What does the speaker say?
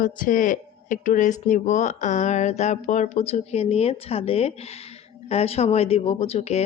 হচ্ছে একটু রেস্ট নিব, আর তারপর পুচুকে নিয়ে ছাদে সময় দিব পুচুকে।